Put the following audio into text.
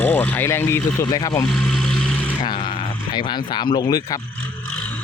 ไถแรงดีสุดๆเลยครับผม ไถ1,300ลงลึกครับ